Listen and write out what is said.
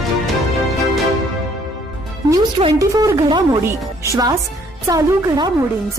News 24 घडामोडी, श्वास चालू घडामोडींचा.